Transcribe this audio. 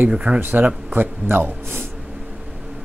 Your current setup, click no.